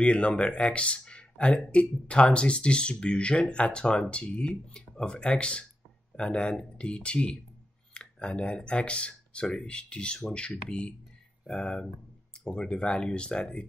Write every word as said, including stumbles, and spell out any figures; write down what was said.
Real number x, and it times its distribution at time t of x and then dt, and then x, sorry, this one should be um, over the values that it.